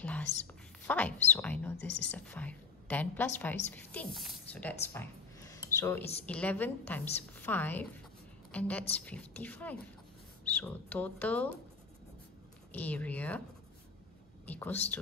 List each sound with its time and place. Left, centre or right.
0.8 s a woman's voice: centre
12.7 s speech: centre
14.4 s speech: centre